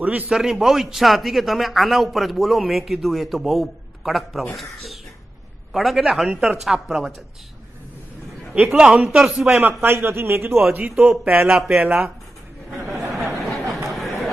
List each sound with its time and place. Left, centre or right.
0.3 s a man's voice: centre
5.7 s a man's voice: centre
8.7 s speech: centre
9.6 s a man's voice: right
11.4 s speech: centre
11.8 s a man's voice: right
12.9 s a sound: centre
13.8 s chatter: centre